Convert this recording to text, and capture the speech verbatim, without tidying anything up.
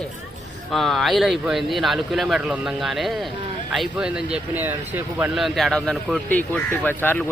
ఆ, ఆయిల్ అయిపోయింది, నాలుగు కిలోమీటర్లు ఉందంగానే అయిపోయిందని చెప్పి నేను ఎంతసేపు బండిలో ఎంత ఏడా ఉందని కొట్టి కొట్టి పది సార్లు.